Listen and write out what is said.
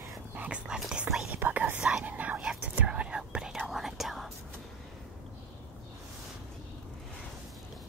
Max left his ladybug outside and now we have to throw it out, but I don't want to tell him.